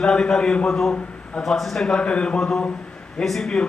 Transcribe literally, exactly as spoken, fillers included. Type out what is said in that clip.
ಜಿಲ್ಲಾಧಿಕಾರಿ ಇರ್ಬೋದು ಅಥವಾ ಅಸಿಸ್ಟೆಂಟ್ ಕಲೆಕ್ಟರ್ ಇರ್ಬೋದು, A C P.